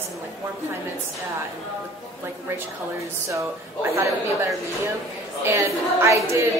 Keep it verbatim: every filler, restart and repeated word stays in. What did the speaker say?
In like warm climates uh, and with like rich colors, so I thought it would be a better medium. And I did.